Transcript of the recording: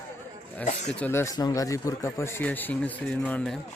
আজকে চলে আসলাম গাজীপুর কাপাসিয়া সিংহেশ্বর ইউনিয়নে।